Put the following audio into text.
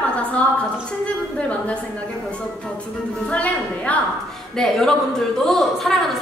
맞아서 가족 친지분들 만날 생각에 벌써부터 두근두근 설레는데요. 네, 여러분들도 사랑하는